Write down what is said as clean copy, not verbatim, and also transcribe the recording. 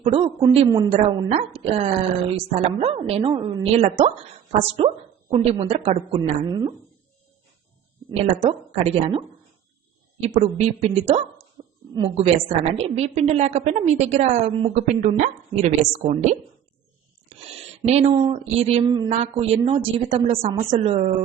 ఇప్పుడు కుండీ ముందర ఉన్న ఈ స్థలంలో నేను నీళ్లతో ఫస్ట్ కుండీ ముందర కడుక్కున్నాను, నీళ్ళతో కడిగాను. ఇప్పుడు బియ్య పిండితో ముగ్గు వేస్తానండి. బియ్య పిండి లేకపోయినా మీ దగ్గర ముగ్గు పిండి ఉన్నా మీరు వేసుకోండి. నేను నాకు ఎన్నో జీవితంలో సమస్యలు.